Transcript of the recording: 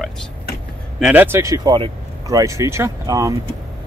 Now that's actually quite a great feature.